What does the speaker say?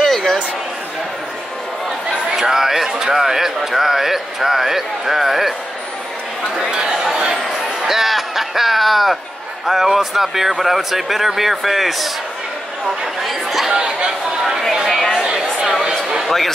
Hey guys. Try it, try it, try it, try it, try it. Yeah! Well, it's not beer, but I would say bitter beer face. Like it's